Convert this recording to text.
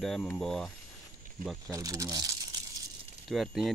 Membawa bakal bunga. Itu artinya.